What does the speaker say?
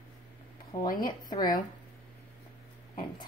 Pulling it through and